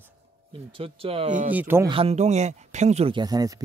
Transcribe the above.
저자 이 동 한 동의 평수를 계산해서.